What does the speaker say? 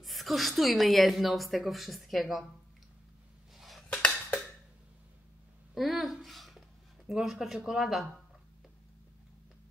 Skosztujmy jedną z tego wszystkiego. Gorzka czekolada.